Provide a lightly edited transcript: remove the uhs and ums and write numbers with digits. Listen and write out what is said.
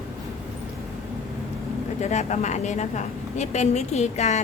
ก็จะได้ประมาณนี้นะคะ นี่เป็นวิธีการ